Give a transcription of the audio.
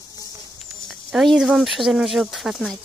Hoje vamos fazer um jogo de Fortnite.